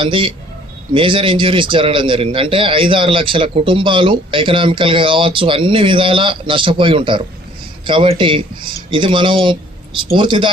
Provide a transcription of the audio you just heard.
మంది major injuries జరగడం జరిగింది. అంటే 5-6 లక్షల కుటుంబాలు ఎకనామికల్గా కావచ్చు, అన్ని విధాలా నష్టపోయి ఉంటారు. కాబట్టి ఇది మనం స్ఫూర్తిదాయక.